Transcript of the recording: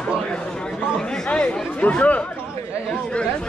We're good.